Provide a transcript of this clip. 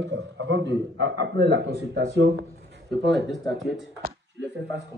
Après la consultation, je prends les deux statuettes, je les fais face comme